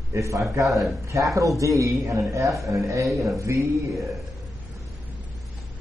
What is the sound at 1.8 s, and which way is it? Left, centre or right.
A man's voice, right.